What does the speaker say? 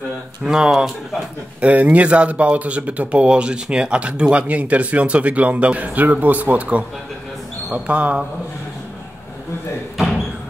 No, nie zadba o to, żeby to położyć, nie? A tak by ładnie, interesująco wyglądał, żeby było słodko. Pa, pa.